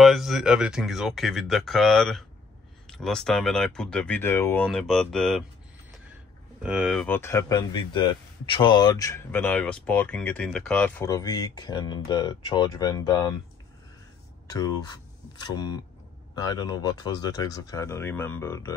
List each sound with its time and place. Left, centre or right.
0.0 s speech: centre
6.6 s speech: centre
14.5 s speech: centre